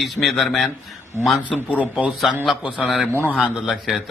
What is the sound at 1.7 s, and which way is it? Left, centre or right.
Speech, centre.